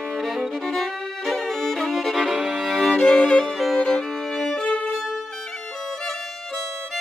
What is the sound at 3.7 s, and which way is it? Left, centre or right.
Violin, centre.